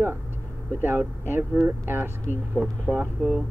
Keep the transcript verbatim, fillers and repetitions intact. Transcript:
Without ever asking for profit.